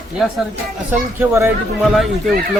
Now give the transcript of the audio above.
यासारख्या असंख्य व्हरायटी तुम्हाला इथे उपलब्ध.